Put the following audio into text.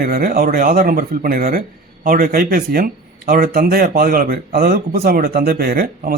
அவருடைய Aadhaar number fill பண்ணிடுறாரு. அவருடைய கைபேசி எண், அவருடைய தந்தையார் பாதுகாவலர் பேர், அதாவது குப்புசாமியோட தந்தை பெயர். நம்ம.